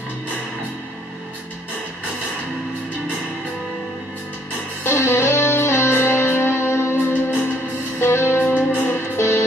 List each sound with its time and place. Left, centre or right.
4.8 s music: left